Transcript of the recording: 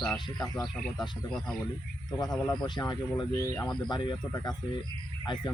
আসে, কাছে আসার পর তার সাথে কথা বলি। তো কথা বলার পর সে আমাকে বলে যে আমাদের বাড়ির এতটা কাছে আইসি।